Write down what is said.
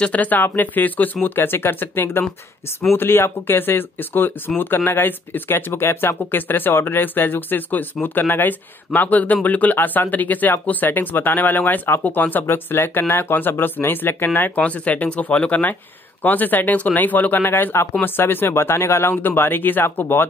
इस तरह से आप अपने फेस को स्मूथ कैसे कर सकते हैं, एकदम स्मूथली आपको कैसे इसको स्मूथ करना है guys. Sketchbook app से आपको किस तरह से ऑटो स्केचबुक से इसको स्मूथ करना है गाइस, मैं आपको एकदम बिल्कुल आसान तरीके से आपको सेटिंग्स बताने वाला हूँ गाइस। आपको कौन सा ब्रश सिलेक्ट करना है, कौन सा ब्रश नहीं सिलेक्ट करना है, कौन सी सेटिंग्स को फॉलो करना है, कौन से सेटिंग्स को नहीं फॉलो करना है गाइस, आपको मैं सब इसमें बताने वाला हूँ एकदम बारीकी से। आपको बहुत